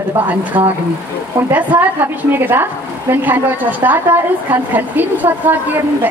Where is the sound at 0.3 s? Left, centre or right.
Right.